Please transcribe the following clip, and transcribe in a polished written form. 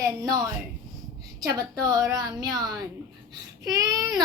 널 잡았더라면.